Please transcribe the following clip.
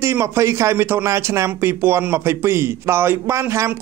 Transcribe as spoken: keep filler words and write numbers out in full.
ទីម្ភៃខែមិថុនាឆ្នាំពីរពាន់ម្ភៃពីរ ដោយបានហាម